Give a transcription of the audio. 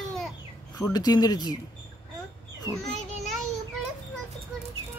Food தீந்துடுச்சு. Food.